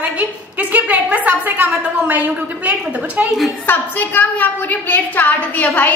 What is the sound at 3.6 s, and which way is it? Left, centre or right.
A woman's voice, left.